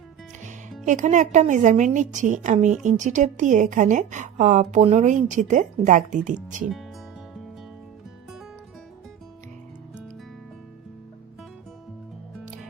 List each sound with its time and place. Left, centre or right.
0.9 s a woman's voice: right